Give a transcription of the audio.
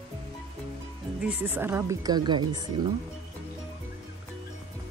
This is Arabica, guys, you know.